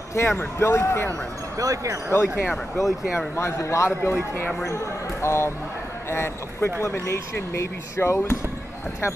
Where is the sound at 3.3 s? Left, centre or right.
Left.